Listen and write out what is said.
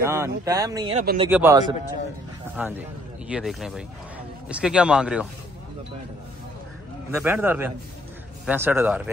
हाँ, टाइम नहीं है ना बंदे के पास। हाँ जी, ये देख लें भाई, इसके क्या मांग रहे हो? 65,000 रुपया, 65,000 रुपया।